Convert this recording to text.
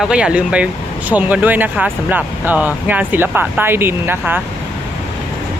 แล้วก็อย่าลืมไปชมกันด้วยนะคะสำหรับ งานศิลปะใต้ดินนะคะ